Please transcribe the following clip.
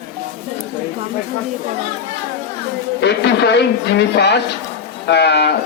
85 যিনি ফার্স্ট।